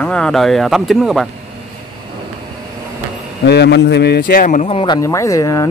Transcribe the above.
Đời 89 các bạn. Thì mình thì xe mình cũng không rành gì máy thì.